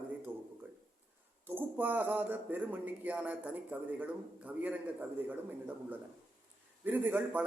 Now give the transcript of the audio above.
கவிதை தொகுப்புகள். தொகுப்பாகாத பெரும் எண்ணிக்கையான தனி கவிதைகளும் கவியரங்க கவிதைகளும் என்னிடம் உள்ளன. விருதுகள் பல.